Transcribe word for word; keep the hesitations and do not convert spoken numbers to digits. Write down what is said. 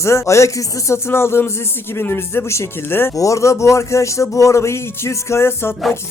Ayaküstü satın aldığımız S iki binimiz de bu şekilde. Bu arada bu arkadaş da bu arabayı iki yüz K'ya satmak.